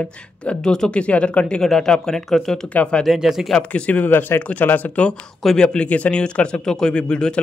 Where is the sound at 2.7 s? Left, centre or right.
Left.